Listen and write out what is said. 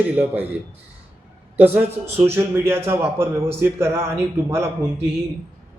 दिलं पाहिजे. तसंच सोशल मीडियाचा वापर व्यवस्थित करा आणि तुम्हाला कोणतीही